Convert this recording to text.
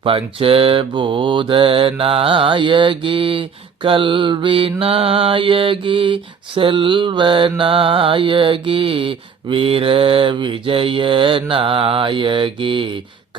பஞ்சபூத நாயகி கல்வி நாயகி செல்வநாயகி வீர விஜய நாயகி.